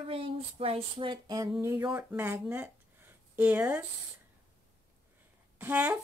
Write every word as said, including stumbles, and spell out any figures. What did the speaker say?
Rings bracelet and New York magnet is half.